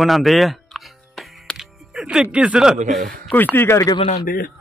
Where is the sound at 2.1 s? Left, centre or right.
Centre.